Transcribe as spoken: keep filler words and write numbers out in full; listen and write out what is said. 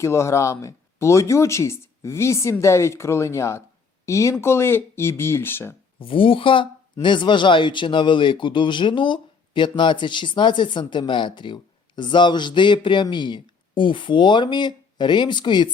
кілограми. Плодючість вісім-дев'ять кроленят, інколи і більше. Вуха, незважаючи на велику довжину п'ятнадцять-шістнадцять сантиметрів, завжди прямі, у формі римської.